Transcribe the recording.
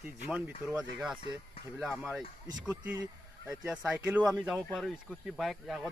যিমান ভিতৰুৱা জেগা আছে, সেইবিলাক আমাৰ স্কুটি, এতিয়া চাইকেলো আমি যাব পাৰোঁ, স্কুটি, বাইক আগত।